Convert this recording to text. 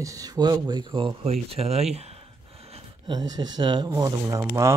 This is Welbigloo free telly. And this is the model number.